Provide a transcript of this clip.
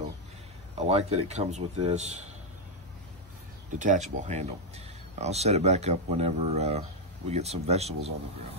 I like that it comes with this detachable handle. I'll set it back up whenever we get some vegetables on the grill.